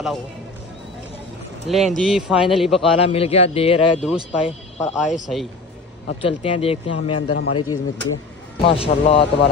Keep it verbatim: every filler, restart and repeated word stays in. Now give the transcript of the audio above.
लें जी, फाइनली बकाला मिल गया। देर है दुरुस्त आए पर आए सही। अब चलते हैं, देखते हैं हमें अंदर हमारी चीज़ मिलती है। माशाअल्लाह।